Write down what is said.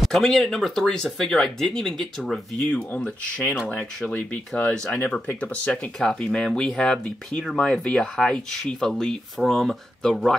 Coming in at number 3 is a figure I didn't even get to review on the channel, actually, because I never picked up a second copy, man. We have the Peter Maivia High Chief Elite from the